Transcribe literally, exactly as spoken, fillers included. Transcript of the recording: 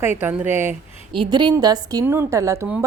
ಆಯಿತು. ಅಂದರೆ ಇದರಿಂದ ಸ್ಕಿನ್ ಉಂಟಲ್ಲ ತುಂಬ.